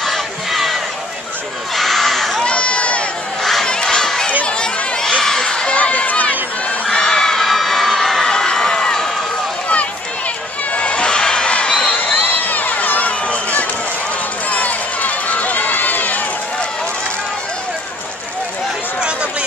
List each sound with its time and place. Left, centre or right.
0.0 s battle cry: centre
1.8 s a sound: centre
2.4 s crowd: left
3.6 s crowd: centre
5.7 s crowd: left
6.9 s crowd: centre
10.7 s a sound: left
11.9 s crowd: left
13.3 s run: left